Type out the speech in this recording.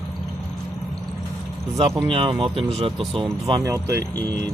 Zapomniałem o tym, że to są dwa mioty i